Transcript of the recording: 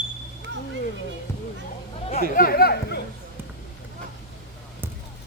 Іди, іди, іди.